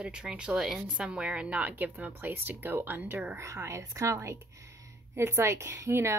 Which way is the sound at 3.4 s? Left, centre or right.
Right.